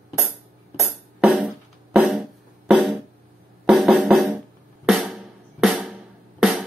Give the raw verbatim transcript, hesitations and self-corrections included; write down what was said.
(no speech)